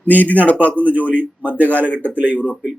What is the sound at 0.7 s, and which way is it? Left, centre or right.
A man's voice, right.